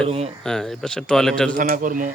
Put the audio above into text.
হ্যাঁ, এই পাশে টয়লেটের করবো।